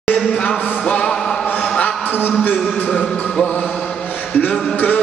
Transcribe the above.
Parfois, à coup de pourquoi le cœur.